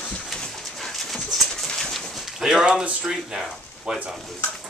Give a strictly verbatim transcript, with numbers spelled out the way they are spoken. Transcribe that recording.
They are on the street now. Lights on, please.